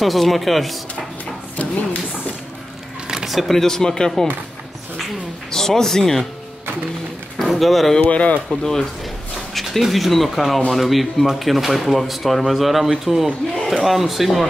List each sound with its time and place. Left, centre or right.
0.0 s speech: centre
1.6 s speech: left
3.3 s speech: centre
3.5 s speech: centre
5.5 s speech: centre
7.4 s speech: centre
8.0 s speech: left
8.5 s speech: centre
9.5 s speech: centre